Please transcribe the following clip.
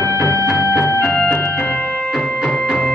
(no speech)